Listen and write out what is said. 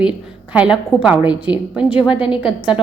खायला खूप आवडायची. पण जेव्हा त्यांनी कच्चा.